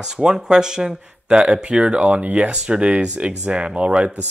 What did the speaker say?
One question that appeared on yesterday's exam, all right, the